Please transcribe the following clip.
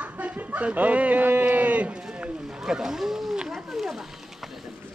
Okay.